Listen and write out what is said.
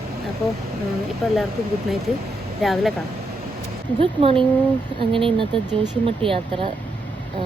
അപ്പോൾ ഇപ്പോൾ എല്ലാവർക്കും ഗുഡ് നൈറ്റ്, രാവിലെ കാണാം. Good morning. അങ്ങനെ ഇന്നത്തെ ജോഷിമഠ് യാത്ര.